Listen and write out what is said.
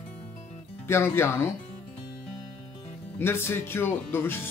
piano piano nel secchio dove ci